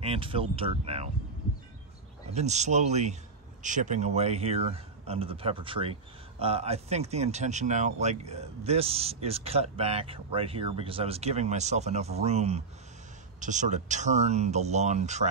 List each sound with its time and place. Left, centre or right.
0.0 s speech: centre
2.3 s speech: centre